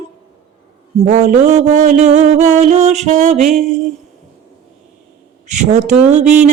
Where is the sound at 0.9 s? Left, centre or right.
Right.